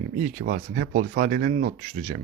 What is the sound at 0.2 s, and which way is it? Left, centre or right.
Speech, right.